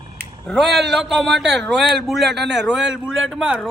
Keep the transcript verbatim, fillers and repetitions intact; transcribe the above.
Royal લોકો માટે royal bullet અને રોયલ બુલેટમાં.